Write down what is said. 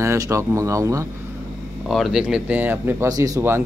नया स्टॉक मंगाऊंगा। और देख लेते हैं अपने पास ये सुबांग।